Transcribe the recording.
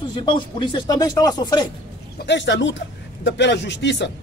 Os irmãos polícias também estão a sofrer. Esta luta pela justiça.